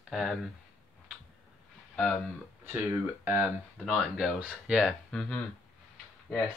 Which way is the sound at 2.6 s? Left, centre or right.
Right.